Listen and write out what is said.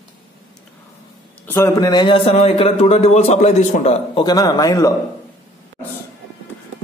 So ఇప్పుడు నేను ఏం చేస్తాను, ఇక్కడ 220 వోల్ట్స్ సప్లై తీసుకుంటా, ఓకేనా, 9లో.